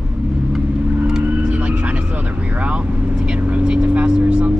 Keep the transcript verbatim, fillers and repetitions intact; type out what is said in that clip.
Is he like trying to throw the rear out to get it rotate to faster or something?